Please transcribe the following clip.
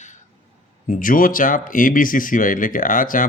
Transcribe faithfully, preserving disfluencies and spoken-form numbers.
જો ચાપ એબીસી સિવાય, એટલે કે આ ચાપ.